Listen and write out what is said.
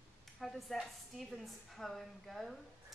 How does that Stevens poem go?